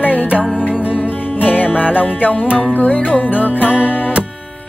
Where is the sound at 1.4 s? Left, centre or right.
Left.